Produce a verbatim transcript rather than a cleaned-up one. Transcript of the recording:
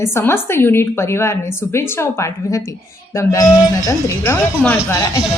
સમસ્ત યુનિટ પરિવારને શુભેચ્છાઓ પાઠવી હતી. દમદાર ન્યૂઝના તંત્રી પ્રવીણ કુમાર દ્વારા અહેવાલ.